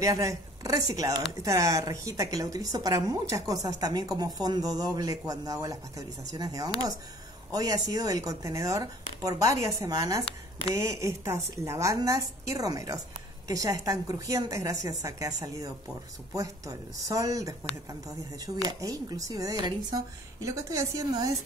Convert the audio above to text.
Reciclado. Esta rejita que la utilizo para muchas cosas, también como fondo doble cuando hago las pasteurizaciones de hongos. Hoy ha sido el contenedor por varias semanas de estas lavandas y romeros, que ya están crujientes gracias a que ha salido, por supuesto, el sol después de tantos días de lluvia e inclusive de granizo. Y lo que estoy haciendo es